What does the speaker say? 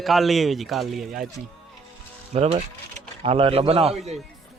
કાલ લઈ આવી, કાલ લઈ આવી, આજ નહીં. બરાબર, હાલો એટલે બનાવો.